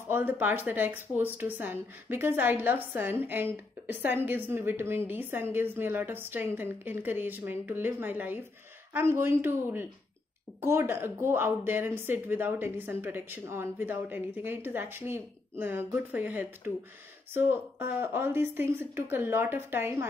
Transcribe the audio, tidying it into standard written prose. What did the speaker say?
All the parts that I exposed to sun, because I love sun and sun gives me vitamin D, sun gives me a lot of strength and encouragement to live my life. I'm going to go out there and sit without any sun protection on, without anything. And it is actually good for your health too. So all these things, it took a lot of time.